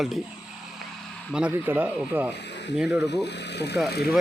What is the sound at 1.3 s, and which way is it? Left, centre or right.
Speech, centre.